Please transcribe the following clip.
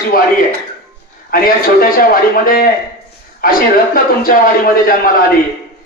वाडी आहे आणि या छोट्याशा वाडीमध्ये अशी रत्न तुमच्या वाडीमध्ये जन्माला आली.